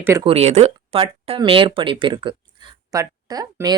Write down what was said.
படிப்பிற்குரியது. பட்ட மேற்படிப்பிற்கு. பட்ட.